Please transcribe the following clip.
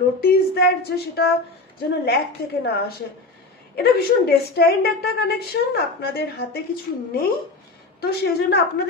Notice that যে সেটা যেন ল্যাক থেকে না আসে। এটা ভীষণ ডেস্টাইন্ড একটা কানেকশন, আপনাদের হাতে কিছু নেই, তো সেই জন্য আপনাদের।